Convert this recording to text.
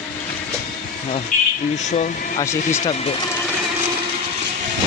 1980 খ্রিস্টাব্দে।